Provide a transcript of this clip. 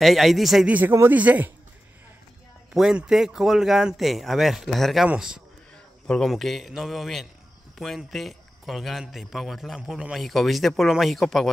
Ey, ahí dice, ¿cómo dice? Puente colgante. A ver, la acercamos. Porque como que no veo bien. Puente colgante, Pahuatlán, Pueblo Mágico. Visite Pueblo Mágico, Pahuatlán.